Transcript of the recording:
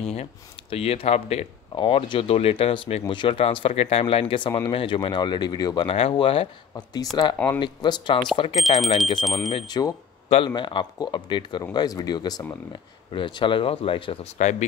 है। तो ये था अपडेट। और जो दो लेटर है उसमें एक म्यूचुअल ट्रांसफ़र के टाइमलाइन के संबंध में है जो मैंने ऑलरेडी वीडियो बनाया हुआ है, और तीसरा है on request transfer के टाइमलाइन के संबंध में जो कल मैं आपको अपडेट करूंगा इस वीडियो के संबंध में। वीडियो अच्छा लगा हो तो like share subscribe भी।